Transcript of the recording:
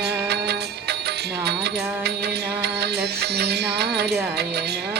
Narayana Lakshmi Narayana.